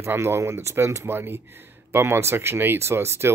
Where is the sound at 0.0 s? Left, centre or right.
Right.